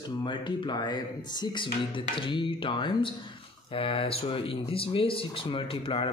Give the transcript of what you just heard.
Multiply 6 with 3 times. So in this way 6 multiplied